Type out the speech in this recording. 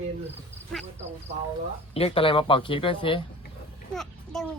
เรียกตะไลมาเป่าเค้กด้วยสิ ดู